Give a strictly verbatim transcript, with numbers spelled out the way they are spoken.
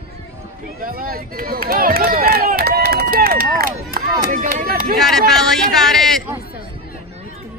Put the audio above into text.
Bella, you can go. Put the bat on it, Bella. Let's go. You got it, Bella. You got it.